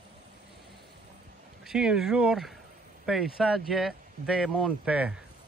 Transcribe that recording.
Și în jur peisaje de munte.